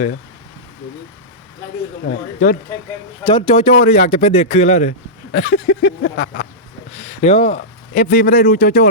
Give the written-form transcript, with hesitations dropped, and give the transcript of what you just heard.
จนโจโจ้นี่อยากจะเป็นเด็กคืนแล้วเลย เดี๋ยว FC ไม่ได้ดูโจโจ้